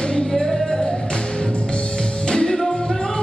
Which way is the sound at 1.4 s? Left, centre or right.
Left.